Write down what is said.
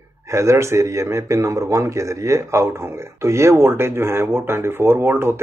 Hazards area में pin number 1 के ज़रिए आउट होंगे। तो ये वोल्टेज जो है वो 24 वोल्ट होते।